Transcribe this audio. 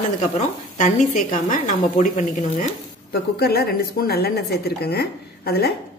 அதுக்கப்புறம் தண்ணி சேர்க்காம நம்ம பொடி பண்ணிக்கணுங்க. இப்போ குக்கரில் 2 ஸ்பூன் நல்லெண்ணெய் சேர்த்துருக்கேங்க. அதில்